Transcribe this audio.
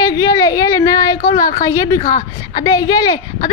ये ले, ये ले, मेरा एक और बार खा, ये भी खा। अबे ये ले, अबे।